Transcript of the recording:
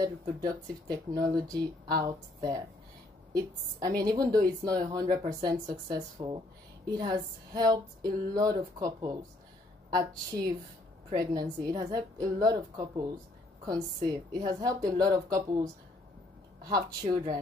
Reproductive technology out there. It's, I mean, even though it's not 100% successful, it has helped a lot of couples achieve pregnancy. It has helped a lot of couples conceive. It has helped a lot of couples have children.